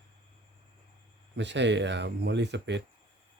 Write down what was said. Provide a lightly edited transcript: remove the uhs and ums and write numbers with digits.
ไม่ใช่Memory Space.